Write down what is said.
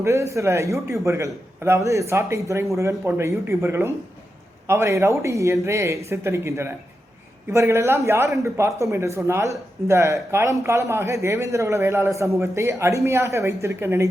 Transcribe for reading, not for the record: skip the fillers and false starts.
சில யூடியூபர்கள், அதாவது சாட்டை துரைமுருகன் போன்ற யூடியூபர்களும் அவரை ரவுடி என்றே சித்தரிக்கின்றனர். இவர்களெல்லாம் யார் என்று பார்த்தோம் என்று சொன்னால், இந்த காலம் காலமாக தேவேந்திரகுல வேளாளர் சமூகத்தை அடிமையாக வைத்திருக்க நினைத்த